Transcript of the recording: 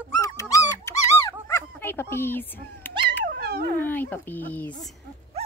Hi, puppies. Hi, puppies.